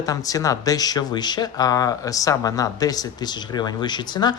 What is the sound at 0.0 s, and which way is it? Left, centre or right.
Speech, centre.